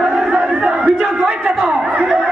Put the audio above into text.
విజయంతో ఐక్యత.